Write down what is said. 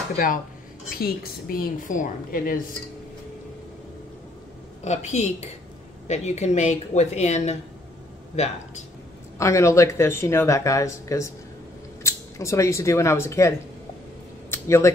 About peaks being formed. It is a peak that you can make within that. I'm going to lick this, you know that, guys, because that's what I used to do when I was a kid. You lick.